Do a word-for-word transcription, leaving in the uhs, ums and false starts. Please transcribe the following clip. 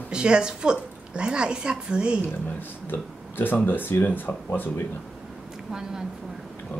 She has food. 来啦，一下子而已。 Never mind. The just on the cereal is how, what's the weight now? One one four.